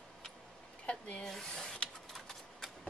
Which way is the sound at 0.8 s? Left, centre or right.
Left.